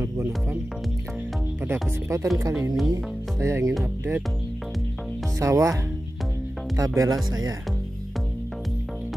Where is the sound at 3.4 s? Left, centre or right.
Right.